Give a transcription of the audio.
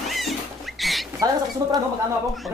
Sayang sa susunod pa, no? Mag-ano ako.